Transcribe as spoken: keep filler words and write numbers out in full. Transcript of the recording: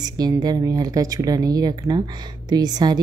इसके अंदर हमें हल्का चूल्हा नहीं रखना। तो ये सारी।